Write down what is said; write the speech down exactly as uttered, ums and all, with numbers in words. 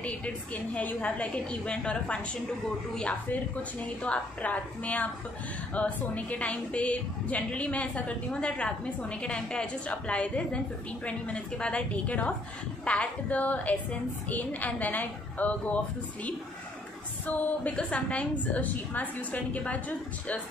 Irritated skin है, you have like an event or a function to go to, या फिर कुछ नहीं तो आप रात में आप uh, सोने के टाइम पे, जनरली मैं ऐसा करती हूँ दैट रात में सोने के टाइम पे I just apply this, then fifteen twenty minutes के बाद I take it off, pat the essence in and then I go off to sleep. So because sometimes sheet mask use करने के बाद जो।